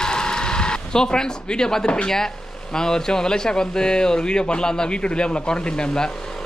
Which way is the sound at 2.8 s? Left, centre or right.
Centre.